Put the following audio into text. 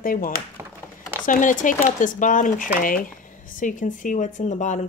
They won't. So I'm going to take out this bottom tray so you can see what's in the bottom.